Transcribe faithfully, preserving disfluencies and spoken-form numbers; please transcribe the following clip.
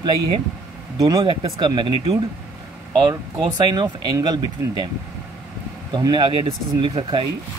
है दोनों वेक्टर्स का मैग्नीट्यूड और cosine of angle between them. तो हमने आगे डिस्कशन लिख रखा है।